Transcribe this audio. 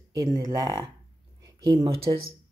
in the lair. He mutters.